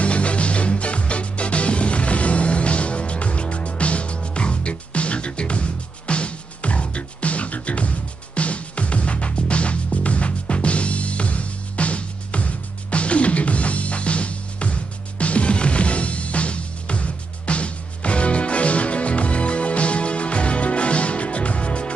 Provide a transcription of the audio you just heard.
(no speech)